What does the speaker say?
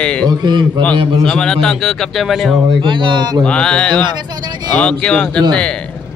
Okey, pada yang baru selamat datang ke Kapten Mania. Assalamualaikum warahmatullahi wabarakatuh. Bye, bang. Okey bang, cantik.